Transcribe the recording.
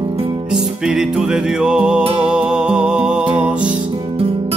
Espíritu de Dios.